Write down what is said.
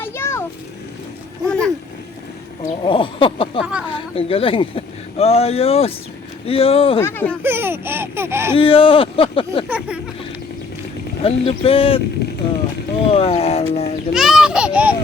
Ayo! Una. Oo. Ang galing. Ayos. Iyon. Iyon. Ang lupit. Oh, wala. Galing.